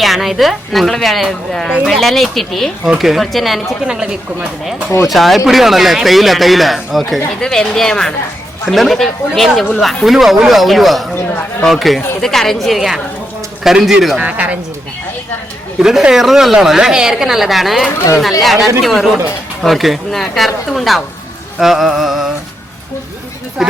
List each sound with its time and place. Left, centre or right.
0.0 s a woman's voice: centre
3.8 s speech: centre
5.0 s a woman's voice: centre
14.2 s speech: right
15.8 s a woman's voice: centre
23.6 s a woman's voice: centre